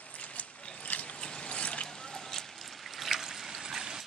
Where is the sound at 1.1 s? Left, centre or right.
Left.